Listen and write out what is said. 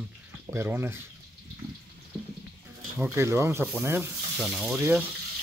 Perones. Ok, le vamos a poner zanahorias.